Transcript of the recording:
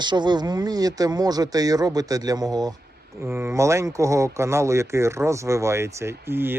Що ви вмієте, можете і робите для мого маленького каналу, який розвивається. І